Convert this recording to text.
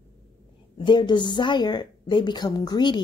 Their desire, they become greedy.